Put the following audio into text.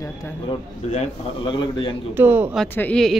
जाता है। मतलब डिजाइन अलग अलग डिजाइन के ऊपर। तो अच्छा, ये।